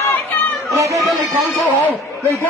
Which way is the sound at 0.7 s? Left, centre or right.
Right.